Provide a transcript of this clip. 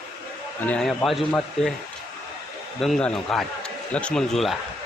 અને અહીંયા બાજુમાં જ તે ગંગાનો ઘાટ, લક્ષ્મણ ઝૂલા.